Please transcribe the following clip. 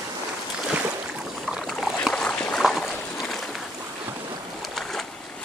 (no speech)